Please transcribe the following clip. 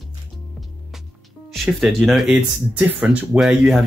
shifted, you know, it's different where you have